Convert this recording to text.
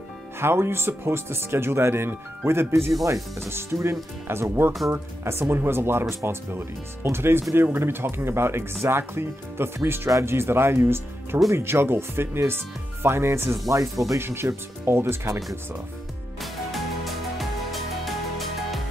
How are you supposed to schedule that in with a busy life as a student, as a worker, as someone who has a lot of responsibilities? In today's video, we're going to be talking about exactly the three strategies that I use to really juggle fitness, finances, life, relationships, all this kind of good stuff.